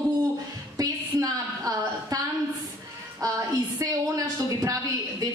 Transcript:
Песна, танц и се она што ги прави.